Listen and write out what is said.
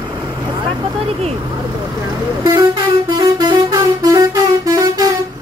শাক কত কি?